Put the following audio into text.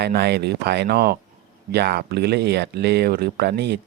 ายในหรือภายนอก หยาบหรือละเอียด เลวหรือประณีต